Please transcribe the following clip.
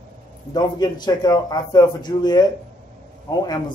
And don't forget to check out I Fell for Juliet on Amazon.